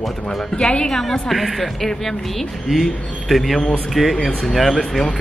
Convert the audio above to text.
Guatemala. Ya llegamos a nuestro Airbnb. Y teníamos que enseñarles, teníamos que